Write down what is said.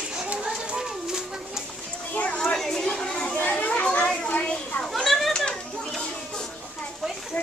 No.